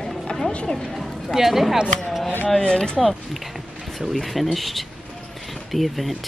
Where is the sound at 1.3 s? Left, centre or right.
Centre.